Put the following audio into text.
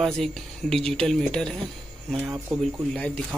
पास एक digital meter है, मैं आपको बिल्कुल लाइव दिखा।